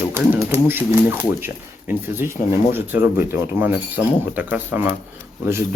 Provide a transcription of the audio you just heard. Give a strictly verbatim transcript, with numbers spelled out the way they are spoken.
України, ну, тому що він не хоче. Він фізично не може це робити. От у мене самого така сама лежить.